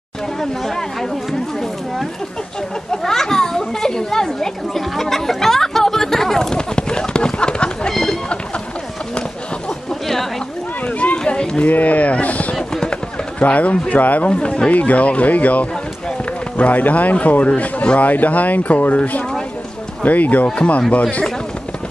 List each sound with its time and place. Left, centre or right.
2.9 s children playing: centre
7.9 s a sound: centre
11.0 s run: left
11.6 s speech: left
20.9 s speech: left